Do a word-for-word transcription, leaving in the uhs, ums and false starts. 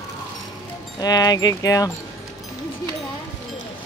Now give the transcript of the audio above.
Yeah, good girl.